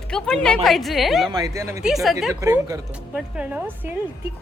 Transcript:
इतकं पण नाही पाहिजे. तुला माहिती आहे ना मी तिच्यावर ती सध्या किती प्रेम करतो. बट प्रणव, स्टील ती.